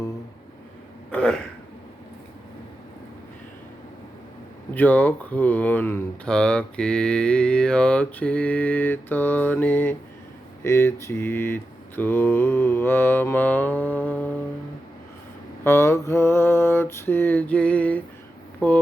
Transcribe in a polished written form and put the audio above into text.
যখন থাকে অচেতনে এ চিত্ত আমার, আঘাত সে যে।